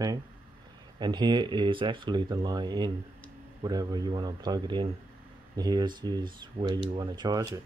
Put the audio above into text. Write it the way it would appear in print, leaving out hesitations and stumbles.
Okay, and here is actually the line in, whatever you want to plug it in. And here is where you want to charge it.